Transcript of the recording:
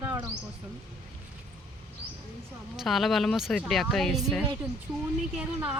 రావడం కోసం. చాలా బలం వస్తుంది ఇప్పుడు ఈ అక్క చేస్తే. చూడనీకేదో.